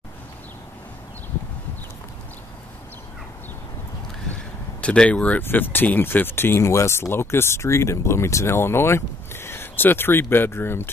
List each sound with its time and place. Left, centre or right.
4.8 s speech: centre
5.4 s speech: left